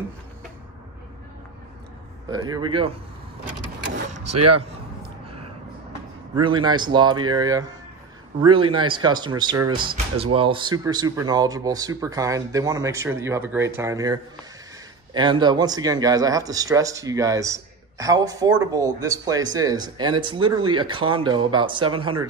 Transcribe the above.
But here we go. So yeah, really nice lobby area. Really nice customer service as well. Super, super knowledgeable, super kind. They want to make sure that you have a great time here. And once again, guys, I have to stress to you guys how affordable this place is. And it's literally a condo about 700